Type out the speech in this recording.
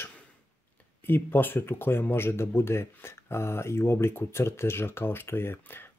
I posvetu koja može da bude i u obliku crteža kao što je.